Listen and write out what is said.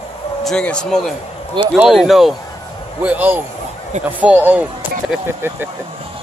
Drinking, smoking. You already know. We're O and 4-0.